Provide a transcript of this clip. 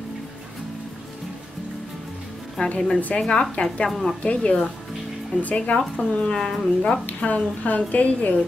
Rồi thì mình sẽ gót vào trong một trái dừa. Mình sẽ gót mình gót hơn hơn trái dừa.